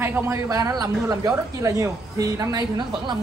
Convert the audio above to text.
2023 nó làm mưa làm gió rất chi là nhiều, thì năm nay thì nó vẫn là.